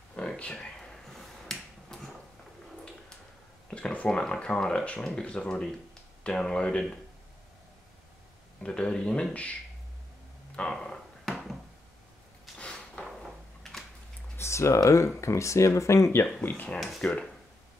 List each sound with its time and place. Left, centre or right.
0.1 s finger snapping: centre
3.7 s speech: centre
8.6 s speech: centre
10.5 s bouncing: centre
12.5 s a sound: centre
14.3 s typing: left
15.1 s speech: left
16.3 s speech: centre
16.8 s speech: centre